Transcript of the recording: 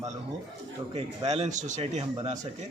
मालूम हो तो कि एक बैलेंस सोसाइटी हम बना सके।